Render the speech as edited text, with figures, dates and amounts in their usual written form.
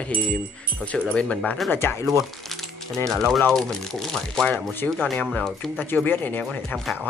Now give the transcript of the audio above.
Thì thực sự là bên mình bán rất là chạy luôn, cho nên là lâu lâu mình cũng phải quay lại một xíu cho anh em nào chúng ta chưa biết thì anh em có thể tham khảo.